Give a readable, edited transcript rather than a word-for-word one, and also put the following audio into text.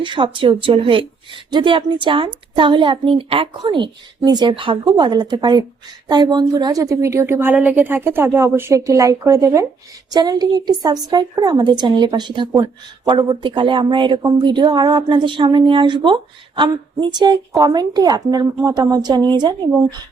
সবচেয়ে উজ্জ্বল হয়ে। যদি আপনি চান তাহলে আপনি এখনই নিজের ভাগ্য বদলাতে পারেন। তাই বন্ধুরা, যদি ভিডিওটি ভালো লেগে থাকে তবে অবশ্যই একটি লাইক করে দেবেন, চ্যানেলটিকে একটি সাবস্ক্রাইব করে আমাদের চ্যানেলের পাশে থাকুন। পরবর্তীকালে আমরা এরকম ভিডিও আরও আপনাদের সামনে নিয়ে আসবো। নিচে কমেন্টে আপনার মতামত জানিয়ে যান এবং।